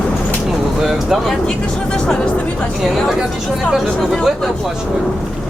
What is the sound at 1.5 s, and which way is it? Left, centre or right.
Speech, centre.